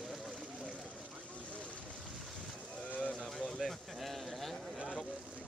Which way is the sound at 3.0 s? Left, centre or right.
Centre.